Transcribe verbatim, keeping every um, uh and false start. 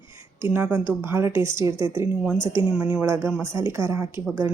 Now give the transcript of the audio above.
ತಿನ್ನೋಕಂತೂ ಭಾಳ ಟೇಸ್ಟಿ ಇರ್ತೈತೆ ರೀ. ನೀವು ಒಂದು ಸತಿ ನಿಮ್ಮ ಮನೆ ಒಳಗೆ ಮಸಾಲೆ ಖಾರ ಹಾಕಿ ಒಗ್ಗರಣೆ.